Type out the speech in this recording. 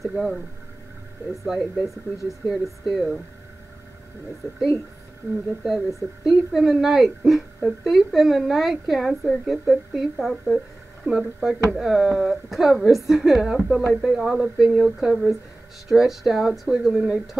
To go. It's like basically just here to steal. It's a thief. You get that? It's a thief in the night. A thief in the night, Cancer. Get the thief out the motherfucking covers. I feel like they all up in your covers, stretched out, twiggling their toes.